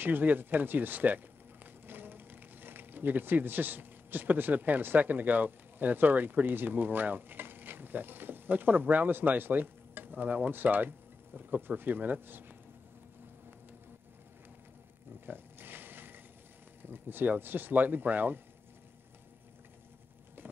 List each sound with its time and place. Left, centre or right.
0.0 s speech: right
15.1 s a sound: right
16.8 s speech: right